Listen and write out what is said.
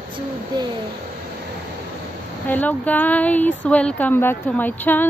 Today. Hello guys! Welcome back to my channel.